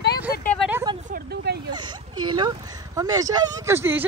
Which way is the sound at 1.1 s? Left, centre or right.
Right.